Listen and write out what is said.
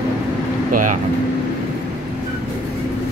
对啊。